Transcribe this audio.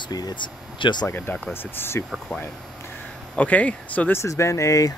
Speed. It's just like a ductless. It's super quiet. Okay, so this has been a